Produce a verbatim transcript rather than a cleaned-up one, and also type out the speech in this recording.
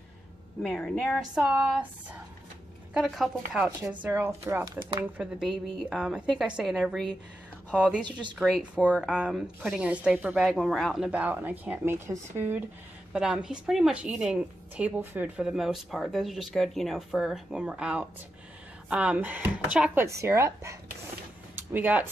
Marinara sauce. Got a couple pouches. They're all throughout the thing for the baby. Um, I think I say in every haul, these are just great for um, putting in his diaper bag when we're out and about and I can't make his food. But um, he's pretty much eating table food for the most part. Those are just good, you know, for when we're out. Um, chocolate syrup. We got